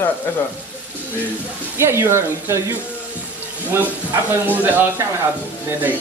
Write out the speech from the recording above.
That's all. Yeah, you heard him because you when I played when we was at Calvin House that day.